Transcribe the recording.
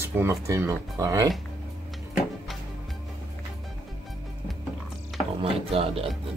Spoon of tin milk, alright? Oh my god,